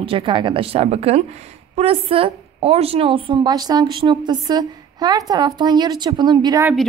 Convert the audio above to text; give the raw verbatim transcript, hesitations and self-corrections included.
Olacak arkadaşlar. Bakın burası orijin olsun, başlangıç noktası. Her taraftan yarıçapının birer birim.